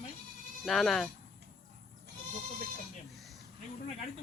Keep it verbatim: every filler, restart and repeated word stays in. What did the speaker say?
না না।